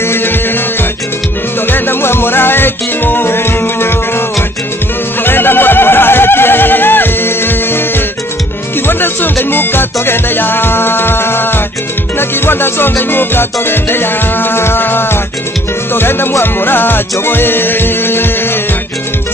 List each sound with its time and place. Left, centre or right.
0.0 s music: left
1.7 s music: left
5.2 s neigh: left
8.8 s music: left